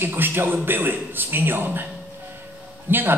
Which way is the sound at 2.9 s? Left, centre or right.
Right.